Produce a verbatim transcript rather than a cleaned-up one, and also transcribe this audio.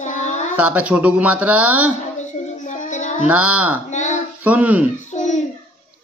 सा पे छोटू की मात्रा ना, सुन।